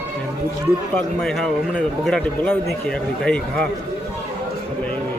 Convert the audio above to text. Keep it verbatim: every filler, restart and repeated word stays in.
ને દૂધ પાકમાં હા, હમણાં તો બગડાટી બોલાવી નાખી આગળ ઘાઈ ઘા, એટલે એવી.